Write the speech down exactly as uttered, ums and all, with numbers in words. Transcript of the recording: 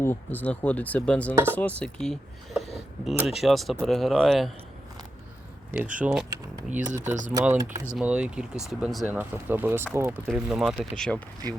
Знаходиться бензонасос, який дуже часто перегорає, якщо їздити з малим, з малою кількістю бензина. Тобто обов'язково потрібно мати хоча б пів.